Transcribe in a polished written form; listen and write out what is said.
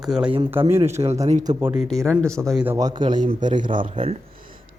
வாக்குகளையும், கம்யூனிஸ்டுகள் தனித்து போட்டியிட்டு 2% வாக்குகளையும் பெறுகிறார்கள்.